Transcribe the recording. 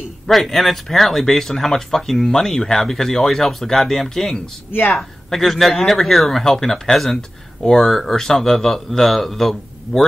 Right, and it's apparently based on how much fucking money you have because he always helps the goddamn kings. Yeah. Like, there's no, you never hear of him helping a peasant or some the worst.